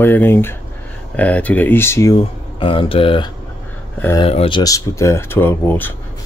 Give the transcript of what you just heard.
Wiring to the ECU, and I just put the 12 volt.